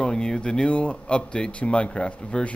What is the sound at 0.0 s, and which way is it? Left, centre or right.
Speech, centre.